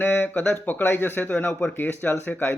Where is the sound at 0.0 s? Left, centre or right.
Left.